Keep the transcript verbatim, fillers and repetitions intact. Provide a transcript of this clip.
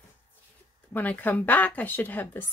When I come back, I should have the